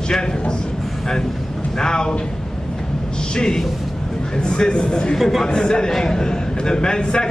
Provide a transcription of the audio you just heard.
Genders. And now she insists on sitting in the men's section.